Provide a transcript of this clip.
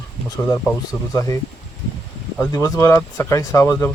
मुसळधार पाऊस सुरूच आहे. आज दिवसभरात सकाळी 6 वाजल्यापासून.